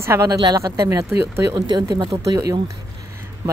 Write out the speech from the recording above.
Habang naglalakad kami, natuyo-tuyo, unti-unti matutuyo yung.